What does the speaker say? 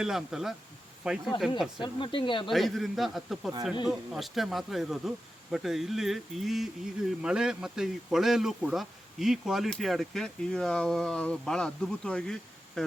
ಇಲ್ಲ ಅಂತಲ್ಲ, 5 to 10%, 5ರಿಂದ 10% ಅಷ್ಟೇ ಮಾತ್ರ ಇರೋದು. ಬಟ್ ಇಲ್ಲಿ ಈಗ ಈ ಮಳೆ ಮತ್ತು ಈ ಕೊಳೆಯಲ್ಲೂ ಕೂಡ ಈ ಕ್ವಾಲಿಟಿ ಅಡಿಕೆ ಈಗ ಭಾಳ ಅದ್ಭುತವಾಗಿ.